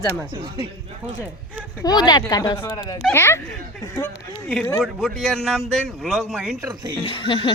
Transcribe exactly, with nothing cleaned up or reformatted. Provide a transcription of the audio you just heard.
મજામાં છે. શું છે? હું દાંત કાઢો છો? હે? એ બુટિયા નામ દઈને વ્લોગમાં એન્ટર થઈ.